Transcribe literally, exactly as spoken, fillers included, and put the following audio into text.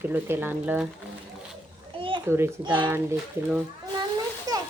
Kilo तेल आणलं, तुरीची डाळ आणली एक किलो.